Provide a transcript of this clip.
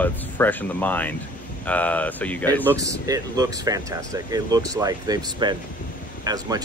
It's fresh in the mind. So you guys, It looks fantastic. It looks like they've spent as much